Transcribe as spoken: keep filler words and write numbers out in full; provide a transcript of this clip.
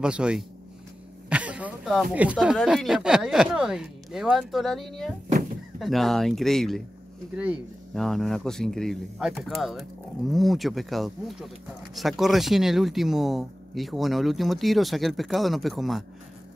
Pasó ahí? Bueno, estábamos juntando la línea para irnos y levanto la línea. No, increíble. Increíble. No, no, una cosa increíble. Hay pescado, eh. Mucho pescado. Mucho pescado. Sacó recién el último, y dijo, bueno, el último tiro, saqué el pescado, no pesco más.